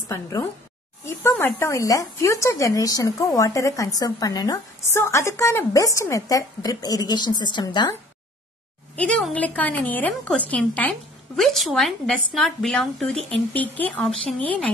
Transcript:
பண்றோம். இப்போ மட்டும் இல்ல, ஃபியூச்சர் ஜெனரேஷனுக்கும் வாட்டரை கன்சர்வ் பண்ணணும். சோ அதுக்கான best method drip irrigation system தான். இது உங்களுக்கான நேரம், question time. Which one does not belong to the NPK? Option A.